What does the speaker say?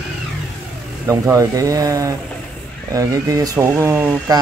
Đồng thời cái số ca.